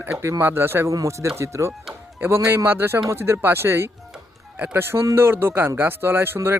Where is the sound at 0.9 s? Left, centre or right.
Right.